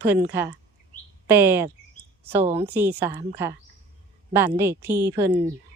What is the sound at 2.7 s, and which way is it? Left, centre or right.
Speech, centre.